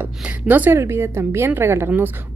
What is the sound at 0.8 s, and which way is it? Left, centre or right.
Speech, right.